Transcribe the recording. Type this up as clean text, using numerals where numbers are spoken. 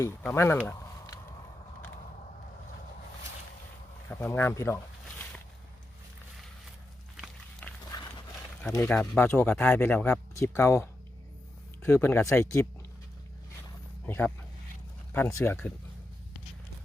ประมาณนั้นล่ะ ครับงามๆพี่น้อง ครับนี่ครับบาวโชกับทายไปแล้วครับคลิปเก่า คือเพิ่นกับใส่กิบ นี่ครับ พันเสือขึ้น